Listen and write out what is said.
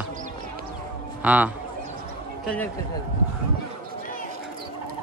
हाँ। चल चल चल।